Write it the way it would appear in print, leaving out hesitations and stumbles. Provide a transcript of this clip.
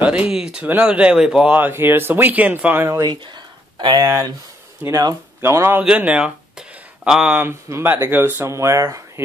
Buddy, to another daily blog here. It's the weekend finally, and, you know, going all good now. I'm about to go somewhere.